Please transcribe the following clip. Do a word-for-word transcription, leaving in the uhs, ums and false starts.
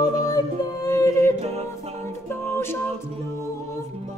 Thy lady death, and thou shalt know of